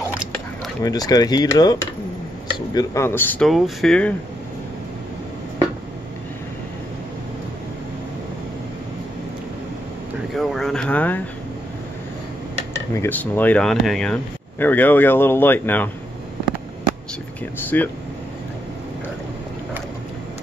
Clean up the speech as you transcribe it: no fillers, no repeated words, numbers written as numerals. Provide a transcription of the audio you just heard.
We just got to heat it up. So we'll get it on the stove here. There we go, we're on high. Let me get some light on, hang on. There we go, we got a little light now. See if you can't see it.